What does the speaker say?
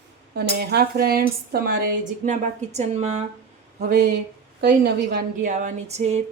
અને હા ફ્રેન્ડ્સ, તમારે જિજ્ઞાબા કિચનમાં હવે કઈ નવી વાનગી આવવાની છે?